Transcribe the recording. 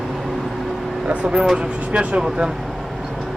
Ja sobie może przyspieszę, bo ten.